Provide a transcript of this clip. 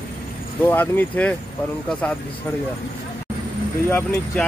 दो आदमी थे पर उनका साथ बिछड़ गया। तो ये अपनी चाय।